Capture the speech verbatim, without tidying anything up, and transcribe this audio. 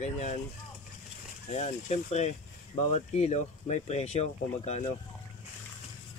Ganyan. Ayan, syempre, bawat kilo may presyo kung magkano.